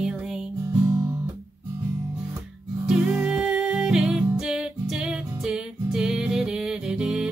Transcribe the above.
Feeling. Do, do, do, do, do, do, do, do, do.